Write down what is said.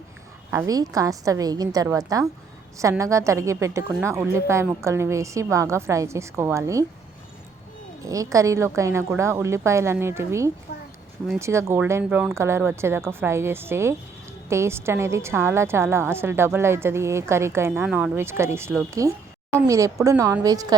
అవి కాస్త వేగిన తర్వాత సన్నగా తరిగి పెట్టుకున్న ఉల్లిపాయ ముక్కల్ని వేసి బాగా ఫ్రై చేసుకోవాలి. ఏ కర్రీలోకైనా కూడా ఉల్లిపాయలు అనేటివి మంచిగా golden brown colour వచ్చేదాకా ఫ్రై చేస్తే టేస్ట్ అనేది చాలా చాలా అసలు డబుల్ అవుతుంది ఏ కర్రీకైనా నాన్ వెజ్ కర్రీస్లోకి. మీరు ఎప్పుడు నాన్ వెజ్.